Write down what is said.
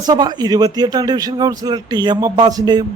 നഗരസഭ 28-ാം division councillor TM അബ്ബാസിന്റെയും.